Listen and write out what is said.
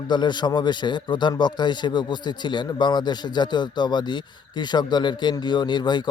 দলের সমাবেশে প্রধান বক্তা হিসেবে উপস্থিত ছিলেন বাংলাদেশ জাতীয়তাবাদী কৃষক দলের কেন্দ্রীয় নির্বাহী।